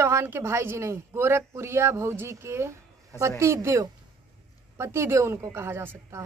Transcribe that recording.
चौहान के भाई जी नहीं, गोरखपुरिया भौजी के पति देव उनको कहा जा सकता।